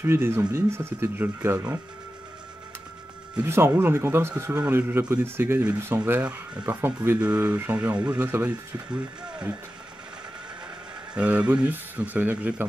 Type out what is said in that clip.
Tuer les zombies, ça c'était déjà le cas avant. Il y a du sang rouge, on est content parce que souvent dans les jeux japonais de Sega il y avait du sang vert, et parfois on pouvait le changer en rouge, là ça va, il est tout de suite rouge. Vite. Bonus, donc ça veut dire que j'ai perdu.